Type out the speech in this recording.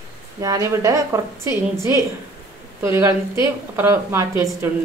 ഞാനിവിടെ കുറച്ച് ഇഞ്ചി തൊലി കളഞ്ഞിട്ട് അപ്പുറം മാറ്റി വെച്ചിട്ടുണ്ട്.